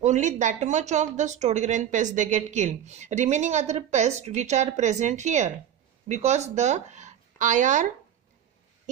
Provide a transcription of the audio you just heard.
Only that much of the stored grain pest they get killed. Remaining other pests which are present here, because the IR